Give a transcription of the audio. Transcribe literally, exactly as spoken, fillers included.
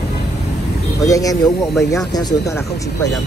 Có gì anh em nhớ ủng hộ mình nhá, theo số điện thoại là không chín bảy tám.